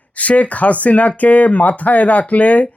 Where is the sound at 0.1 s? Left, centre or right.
Left.